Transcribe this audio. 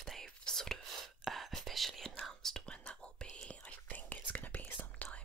They've sort of officially announced when that will be. I think it's going to be sometime.